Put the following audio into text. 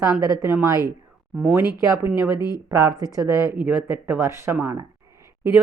മാനസാന്തരത്തിനുമായി Monica പുണ്യവതി പ്രാർത്ഥിച്ചത് 28 വർഷമാണ്.